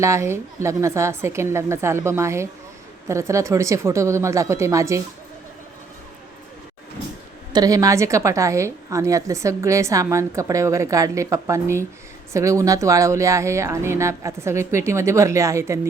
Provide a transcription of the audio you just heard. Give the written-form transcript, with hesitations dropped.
आहे लग्नाचा, सेकंड लग्नाचा अल्बम आहे. तर चला, थोडेसे फोटो तुम्हाला दाखवते माझे. तर हे माझे कपाट आहे आणि यातले सगळे सामान, कपडे वगैरे काढले पप्पांनी, सगळे उन्हात वाळवले आहे आणि ना आता सगळे पेटीमध्ये भरले आहे त्यांनी.